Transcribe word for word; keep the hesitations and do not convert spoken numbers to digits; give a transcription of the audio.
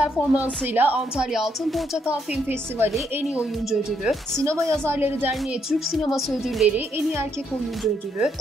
Performansıyla Antalya Altın Portakal Film Festivali En İyi Oyuncu Ödülü, Sinema Yazarları Derneği Türk Sineması Ödülleri En İyi Erkek Oyuncu Ödülü,